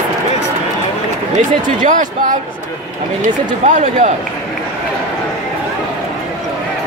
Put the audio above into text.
Listen to Josh, Pablo. I mean, listen to Pablo, Josh.